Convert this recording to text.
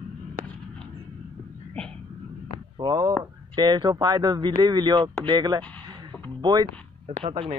वो टेस्ट फायदो बिली बिलियो देख ले। बहुत अच्छा तक नहीं।